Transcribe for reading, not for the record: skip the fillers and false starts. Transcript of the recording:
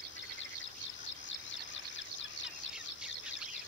(no speech)